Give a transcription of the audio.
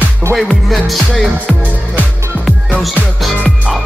The way we meant to say them, those looks.